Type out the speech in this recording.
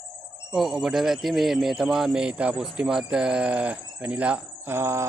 ඔව්, ඔබට ඇති මේ තමා මේ ඉතා පුෂ්ටිමත් වැනිලා.